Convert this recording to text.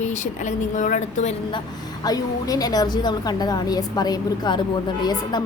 അല്ലെങ്കിൽ നിങ്ങളോടടുത്ത് വരുന്ന ആ യൂണിയൻ എനർജി നമ്മൾ കണ്ടതാണ്. യെസ്, പറയുമ്പോൾ ഒരു കാറ് പോകുന്നുണ്ട്. യെസ്.